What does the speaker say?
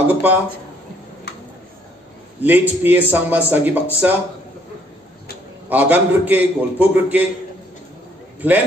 Pagipa late P.A. Sangma sagi baksa agangrike, golpogrike, plan.